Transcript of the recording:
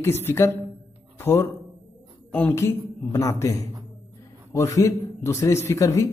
एक स्पीकर 4 ओम की बनाते हैं और फिर दूसरे स्पीकर भी।